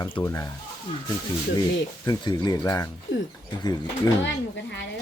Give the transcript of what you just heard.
ามตัวหน้า ซึ่งถือเลข ซึ่งถือเลขล่าง ซึ่งถือ เออ หมูกระทะเด้อ